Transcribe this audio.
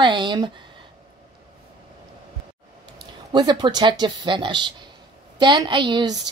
Frame with a protective finish. Then I used